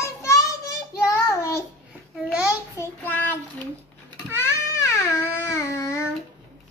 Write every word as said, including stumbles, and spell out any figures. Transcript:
Ah.